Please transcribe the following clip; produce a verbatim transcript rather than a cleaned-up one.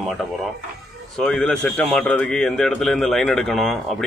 மாட்ட போகிறோம். ஸோ இதில் செட்டை மாட்டுறதுக்கு எந்த இடத்துல இருந்து லைன் எடுக்கணும் அப்படி.